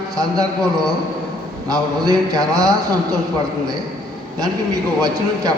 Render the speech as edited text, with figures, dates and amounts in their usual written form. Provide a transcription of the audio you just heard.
సందర్భంలో నా హృదయం చాలా సంతోషపడుతుంది. దానికి మీకు వచనం.